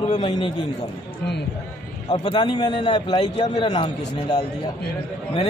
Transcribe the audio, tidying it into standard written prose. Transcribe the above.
रुपये महीने की इनकम है और पता नहीं मैंने ना अप्लाई किया, मेरा नाम किसने डाल दिया। मैंने।